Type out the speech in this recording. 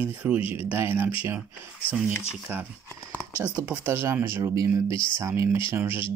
Innych ludzi, wydaje nam się, są nieciekawi. Często powtarzamy, że lubimy być sami. Myślę, że